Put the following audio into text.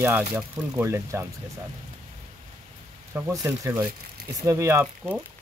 ये आ गया full golden charms के साथ, सबको सिल्क थ्रेड वाले। इसमें भी आपको।